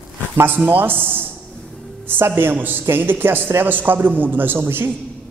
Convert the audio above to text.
Mas nós sabemos que ainda que as trevas cobrem o mundo, nós somos de